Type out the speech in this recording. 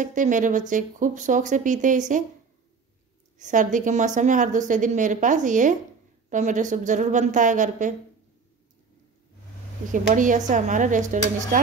सकते हैं, मेरे बच्चे खूब शौक से पीते हैं इसे। सर्दी के मौसम में हर दूसरे दिन मेरे पास ये टोमेटो सूप ज़रूर बनता है घर पे। देखिए बढ़िया सा हमारा रेस्टोरेंट स्टाइल।